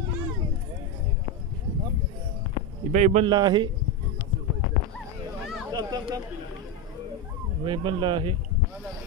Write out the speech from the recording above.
Iba-ibang lahi. Iba-ibang lahi.